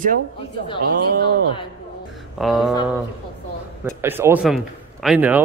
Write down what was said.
아, It's awesome. I know.